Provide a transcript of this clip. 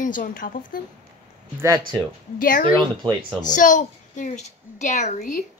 On top of them? That too. Dairy. They're on the plate somewhere. So there's dairy.